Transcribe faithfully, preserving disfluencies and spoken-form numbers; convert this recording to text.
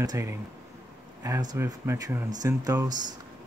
Meditating. Arzareth, Metro, and Zinthos.